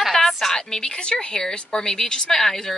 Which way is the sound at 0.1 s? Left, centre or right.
Centre.